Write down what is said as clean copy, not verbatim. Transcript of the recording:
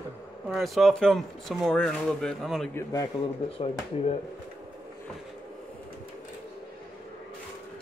All right, so I'll film some more here in a little bit. I'm going to get back a little bit so I can see that.